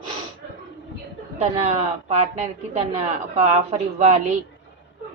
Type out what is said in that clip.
తన పార్ట్నర్కి తన ఒక ఆఫర్ ఇవ్వాలి.